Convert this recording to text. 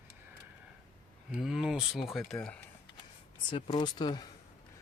Ну, слухайте, це просто.